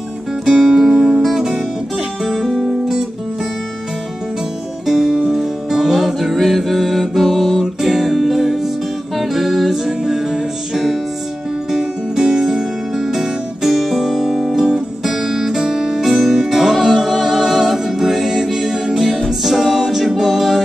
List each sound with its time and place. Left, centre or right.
0.5 s music: centre
0.9 s music: centre
2.2 s music: centre
4.8 s music: centre
9.8 s music: centre
20.2 s a capella: centre